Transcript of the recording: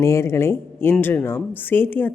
நேயர்களே, இன்று நாம் சேத்தியா.